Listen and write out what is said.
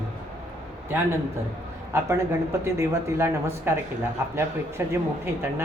त्यानंतर आपण गणपती देवतेला नमस्कार केला. आपल्यापेक्षा जे मोठे त्यांना.